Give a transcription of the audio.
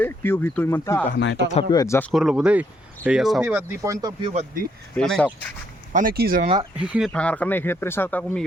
POVটো ইমান ঠিক অহা নাই, তথাপিও এডজাষ্ট কৰি ল'ব দেই। এইয়া চাওক। POV বাদ দি, point of view বাদ দি। এই চাওক। মানে কি জানা, সেইখিনি ভাঙাৰ কাৰণে এইখিনি প্ৰেছাৰ এটা কমি।